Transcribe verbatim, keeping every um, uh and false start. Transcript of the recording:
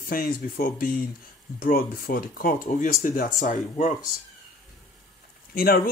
Defense before being brought before the court. Obviously, that's how it works. In a